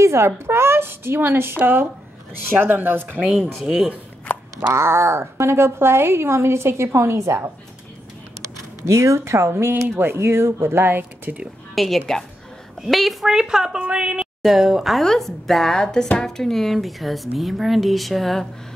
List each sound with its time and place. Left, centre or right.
0.0 s a woman's voice: right
3.6 s a woman's voice: centre
4.6 s a woman's voice: right
8.8 s a woman's voice: right
9.5 s speech: right
11.7 s a woman's voice: centre
13.3 s a woman's voice: centre
14.4 s speech: centre